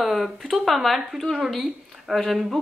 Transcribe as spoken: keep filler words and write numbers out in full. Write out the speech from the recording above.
Euh, plutôt pas mal, plutôt joli. Euh, j'aime beaucoup.